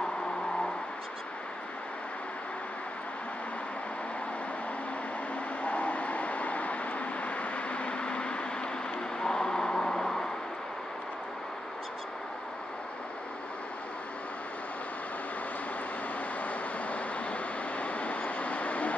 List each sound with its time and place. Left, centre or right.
5.6 s vehicle: left; by 10.2 s centre
16.3 s vehicle: left